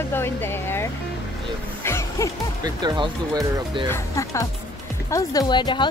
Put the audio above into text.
Going there. Yes. Victor, how's the weather up there? How's the weather? How's